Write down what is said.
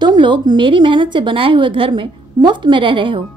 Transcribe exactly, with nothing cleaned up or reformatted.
तुम लोग मेरी मेहनत से बनाए हुए घर में मुफ्त में रह रहे हो।